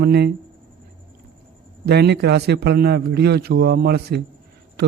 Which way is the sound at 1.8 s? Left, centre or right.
Right.